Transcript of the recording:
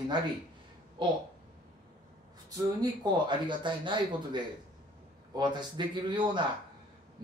なりを普通にこうありがたいないうことでお渡しできるような。